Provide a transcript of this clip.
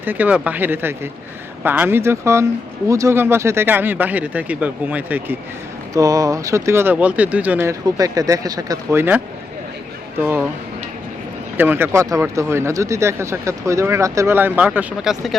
থাকে বা বাহিরে থাকে, বা আমি যখন ও যখন বাসায় থাকে আমি বাহিরে থাকি বা ঘুমাই থাকি। তো সত্যি কথা বলতে দুজনের খুব একটা দেখা সাক্ষাৎ হয় না, তো তেমন একটা কথাবার্তা হয় না। যদি দেখা সাক্ষাৎ হয়, যেমন রাতের বেলা আমি 12টার সময় কাছ থেকে।